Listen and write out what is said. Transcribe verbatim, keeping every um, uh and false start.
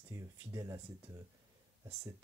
Fidèle à cette, à cette.